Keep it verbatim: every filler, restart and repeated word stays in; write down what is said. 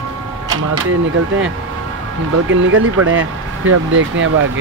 नमाज के लिए निकलते हैं, बल्कि निकल ही पड़े हैं, फिर अब देखते हैं अब आगे।